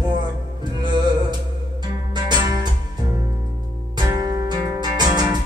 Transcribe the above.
One love.